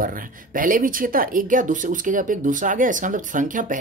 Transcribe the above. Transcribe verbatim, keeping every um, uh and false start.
रहा है। पहले भी छह था, एक गया, दूसरे उसके जगह पे एक दूसरा आ गया, इसका मतलब संख्या।